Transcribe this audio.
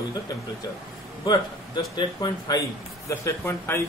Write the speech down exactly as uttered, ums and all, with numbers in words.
The temperature. But the state point five, the state point five.